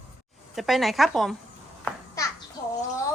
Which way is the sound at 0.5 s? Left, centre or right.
Centre.